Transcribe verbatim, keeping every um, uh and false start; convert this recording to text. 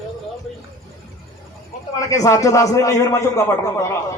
پت بن کے سچ دس دے، نہیں فیر میں جھگا پٹ لؤں سارا۔